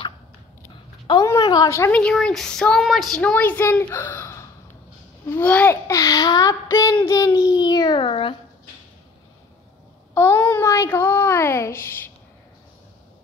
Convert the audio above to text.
Oh my gosh, I've been hearing so much noise and what happened in here? Oh my gosh.